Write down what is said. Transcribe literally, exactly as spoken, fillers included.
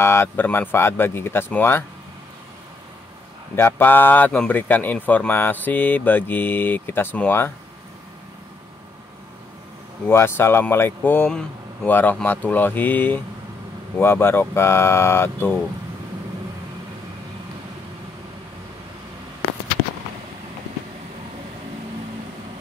Bermanfaat bagi kita semua, dapat memberikan informasi bagi kita semua. Wassalamualaikum warahmatullahi wabarakatuh.